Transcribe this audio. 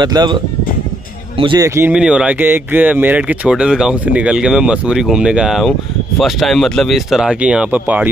मतलब मुझे यकीन भी नहीं हो रहा है कि एक मेरठ के छोटे से गांव से निकल के मैं मसूरी घूमने का आया हूँ। फर्स्ट टाइम मतलब इस तरह की यहाँ पर पहाड़ी।